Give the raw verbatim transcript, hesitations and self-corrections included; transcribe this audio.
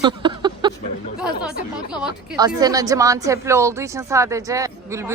Ben sadece baklava tüketiyorum. Asenacım Antepli olduğu için sadece bülbül.